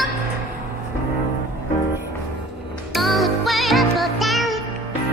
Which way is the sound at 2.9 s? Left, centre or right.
Centre.